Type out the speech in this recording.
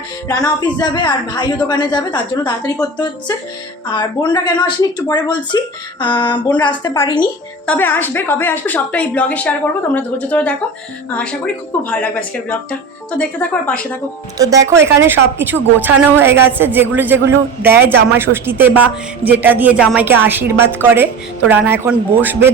Rana office যাবে আর ভাইও দোকানে যাবে, তার জন্য তাড়াতাড়ি করতে হচ্ছে। আর বোনরা কেন আসেনি একটু পরে বলছি। বোনরা আসতে পারিনি, তবে আসবে। কবে আসবে সবটা এই ব্লগে শেয়ার করবো, তোমরা ধৈর্য ধরে দেখো। আশা করি খুব খুব ভালো লাগবে আজকের ব্লগটা, তো দেখতে থাকো আর পাশে থাকো। তো দেখো এখানে সব কিছু গোছানো হয়ে গেছে, যেগুলো যেগুলো দেয় জামাই ষষ্ঠীতে বা যেটা দিয়ে জামাইকে আশীর্বাদ করে। তো রানা এখন বসবে।